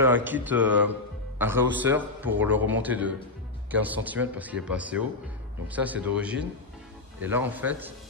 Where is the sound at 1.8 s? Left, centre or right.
Centre.